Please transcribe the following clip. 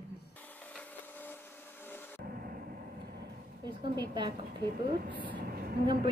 He's gonna be back, okay, Boots? I'm gonna bring